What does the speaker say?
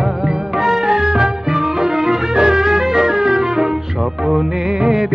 স্বপনের।